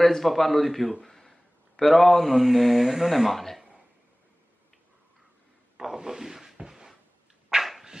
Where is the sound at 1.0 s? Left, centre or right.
Centre.